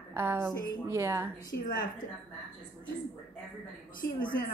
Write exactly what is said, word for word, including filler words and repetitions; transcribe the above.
Oh, See? yeah. She left it. She was in.